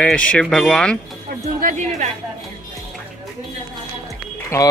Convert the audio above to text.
शिव भगवान और दुर्गा जी भी बैठे हैं। और।